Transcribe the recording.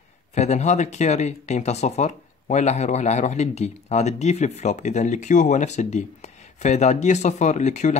فإذا هذا ال carry قيمته 0، وين راح يروح؟ راح يروح لل D. هذا ال D flip flop، إذا ال Q هو نفس ال D، فإذا D 0 ال Q.